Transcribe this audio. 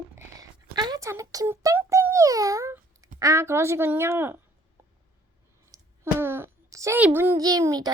아, 저는 김땡땡이에요. 아, 그러시군요. 세이 문제입니다.